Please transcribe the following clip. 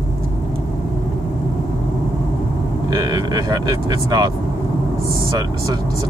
It's not such